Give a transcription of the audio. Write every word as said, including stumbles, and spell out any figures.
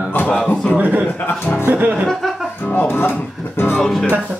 Oh, sorry. Oh, man. Oh shit.